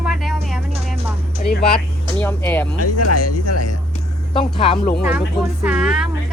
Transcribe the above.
วัดได้เอาแม่มันอยู่แม่นบอก อันนี้วัด อันนี้ออมแอม อันนี้เท่าไหร่ อันนี้เท่าไหร่อะ ต้องถามหลงหลงเป็นคน 3 คูณ ซื้อ 3เหมือน